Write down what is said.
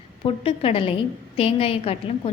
பொட்டுக்கடலை தேங்காயை காட்டிலும்.